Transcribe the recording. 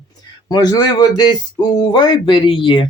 Можливо, десь у Вайбері є.